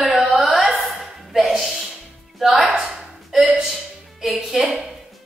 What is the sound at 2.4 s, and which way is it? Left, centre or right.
Music, centre.